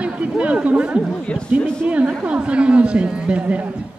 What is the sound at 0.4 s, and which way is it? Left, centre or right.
Speech, right.